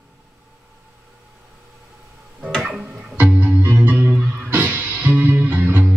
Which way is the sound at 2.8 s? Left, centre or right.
Right.